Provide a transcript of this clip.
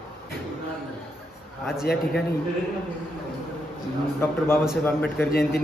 आज या ठिकाणी डॉक्टर बाबासाहेब आंबेडकर जयंती.